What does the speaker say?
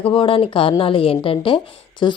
లేకపోవడానికి కారణాలు ఏంటంటే.